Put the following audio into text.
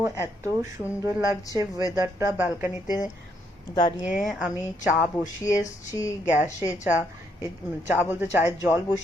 এত সুন্দর লাগছে ওয়েদারটা। ব্যালকনিতে দাঁড়িয়ে আমি চা বসিয়ে এসেছি গ্যাসে, চা বলতে চায়ের জল।